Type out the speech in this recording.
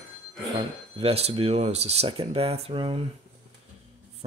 The front vestibule is the second bathroom.